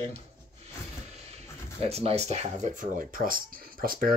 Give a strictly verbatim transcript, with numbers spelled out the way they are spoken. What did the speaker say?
It's nice to have it for like pros- prosperity.